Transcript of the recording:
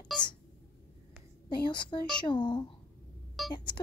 That's for sure. That's for